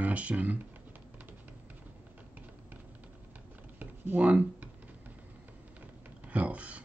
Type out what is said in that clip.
Bastion 1 health.